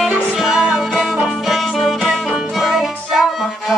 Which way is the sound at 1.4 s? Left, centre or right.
Centre.